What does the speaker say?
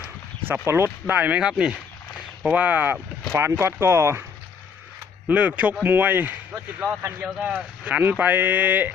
สับปะรดได้ไหมครับนี่ เพราะว่าควานก๊อตก็ เลิกชกมวย รถ10 ล้อคันเดียวก็ หันไป